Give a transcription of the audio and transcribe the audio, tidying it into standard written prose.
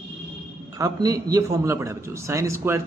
आपने ये फॉर्मूला पढ़ा बच्चों, साइन स्क्वायर।